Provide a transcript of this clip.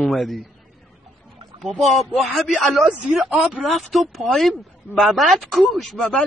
اومدی؟ بابا، ما همین الان زیر آب رفتم پایین. ممد کوش؟ ممد.